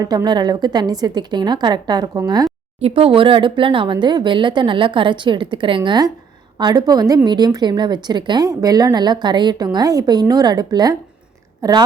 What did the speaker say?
Tumbler அளவுக்கு தண்ணி சேர்த்துக்கிட்டிங்கன்னா கரெக்டாக இருக்குங்க. இப்போ ஒரு அடுப்பில் நான் வந்து வெல்லத்தை நல்லா கரைச்சி எடுத்துக்கிறேங்க. அடுப்பை வந்து மீடியம் ஃப்ளேமில் வச்சுருக்கேன். வெல்லம் நல்லா கரையட்டுங்க. இப்போ இன்னொரு அடுப்பில் ரா